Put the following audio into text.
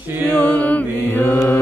Shiunbi.